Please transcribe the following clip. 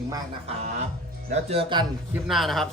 มากนะครับ แล้วเจอกันคลิปหน้านะครับ